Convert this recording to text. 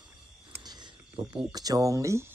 ពពួកខ្យងនេះ។